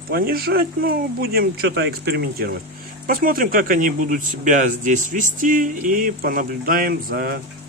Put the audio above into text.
Понижать, но будем что-то экспериментировать. Посмотрим, как они будут себя здесь вести, и понаблюдаем за